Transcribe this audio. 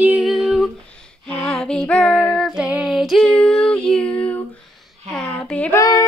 You. Happy birthday to you. Happy birthday.